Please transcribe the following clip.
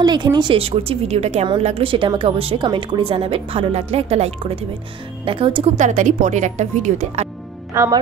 তাহলে এখানেই শেষ করছি। ভিডিওটা কেমন লাগলো সেটা আমাকে অবশ্যই কমেন্ট করে জানাবেন, ভালো লাগলে একটা লাইক করে দেবেন। দেখা হচ্ছে খুব তাড়াতাড়ি পরের একটা ভিডিওতে। আমার।